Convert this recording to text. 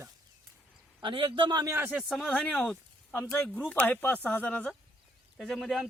आणि एकदम आम्ही असे समाधानी आहोत. आमचा एक ग्रुप आहे 5-6 जणांचा, त्याच्यामध्ये.